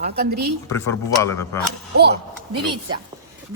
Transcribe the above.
Так, Андрій. Прифарбували, напевно. О, дивіться.